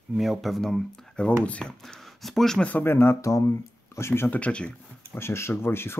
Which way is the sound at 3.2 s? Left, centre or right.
Left.